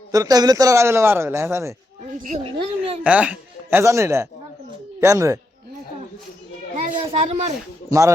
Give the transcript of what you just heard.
তোর টেবিলে তোরা রাবেলে মারাবেলে, হ্যাঁ জানি, হ্যাঁ হ্যাঁ জানি এটা কেন রে? হ্যাঁ স্যার মারে। মারা।